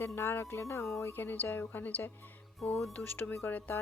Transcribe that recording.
না রাখলে না ও এখানে যায় ওখানে যায়, বহুত দুষ্টুমি করে। তার।